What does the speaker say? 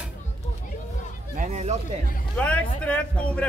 Men Lotte. Du er ekstremt god.